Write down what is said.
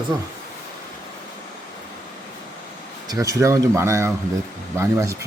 그래서 제가 주량은 좀 많아요. 근데 많이 마실 필요.